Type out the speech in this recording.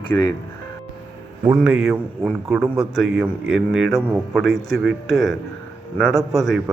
உன்னையும் உன் குடும்பத்தையும் என்னிடம் ஒப்படைத்துவிட்டு நடப்பதை.